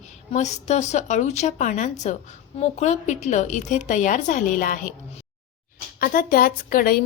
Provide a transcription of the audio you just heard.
मस्त असं अळूच्या पानांचं मोकळं पिठलं इथे तयार झालेलं आहे. आता त्याच कढई.